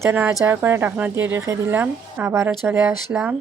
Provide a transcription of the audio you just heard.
তো নাড়াচাড়া করে ঢাকনা দিয়ে রেখে দিলাম। আবারও চলে আসলাম।